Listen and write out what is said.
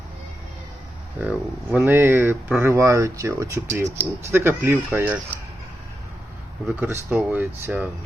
Вони проривають оцю плівку. Це така плівка, як використовується.